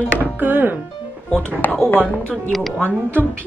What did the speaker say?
조금 어둡다. 완전 이거 완전.